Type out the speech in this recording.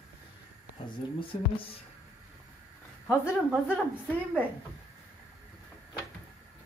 Hazır mısınız? Hazırım, hazırım Hüseyin Bey.